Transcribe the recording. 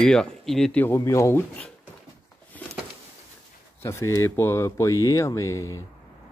Il était remis en route. Ça fait pas hier, mais.